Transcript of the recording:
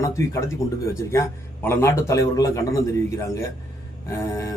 தூக்கி கடத்தி கொண்டு போய் வச்சிருக்கேன். பல நாட்டு தலைவர்கள்லாம் கண்டனம் தெரிவிக்கிறாங்க.